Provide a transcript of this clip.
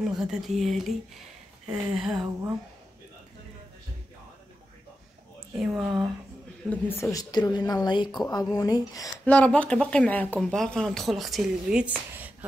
الغدا ديالي ها هو. ايوا ما تنساوش ديروا لينا like و abonner. لا راه باقي معاكم، باقي ندخل أختي للبيت.